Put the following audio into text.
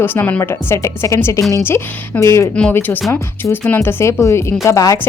చూస్తున్నాం అనమాట. Second sitting నుంచి మూవీ చూస్తున్నాం. చూస్తున్నంతసేపు ఇంకా బ్యాక్.